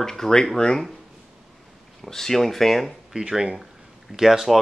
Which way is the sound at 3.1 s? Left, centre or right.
Right.